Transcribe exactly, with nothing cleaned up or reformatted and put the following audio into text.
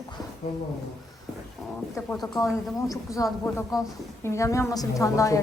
Allah Allah. Aa, bir de portakal yedim ama çok güzeldi portakal. Midem yanmasa bir tane daha yerim.